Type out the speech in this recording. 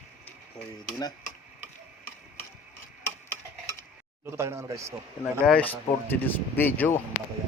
Pwede na. Luto tayo ng ano guys to. Yan na guys, for today's video.